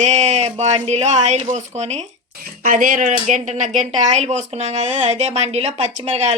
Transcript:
అదే బాండీలో ఆయిల్ పోసుకొని, అదే గంట ఆయిల్ పోసుకున్నాం కదా, అదే బండిలో పచ్చిమిరకాయలు.